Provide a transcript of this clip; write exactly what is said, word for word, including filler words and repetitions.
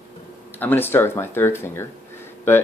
I'm going to start with my third finger, but